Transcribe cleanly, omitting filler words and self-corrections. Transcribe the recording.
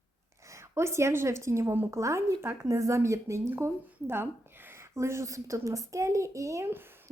Ось я вже в тіньовому клані, так незамітненько, да. Лежу собі тут на скелі і.